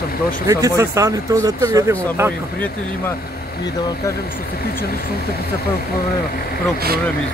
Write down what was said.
Sam došao Neki sa sami to da te vidimo. Sa mojim prijateljima i da vam kažem što se tiče lično utakmice prvog poluvremena.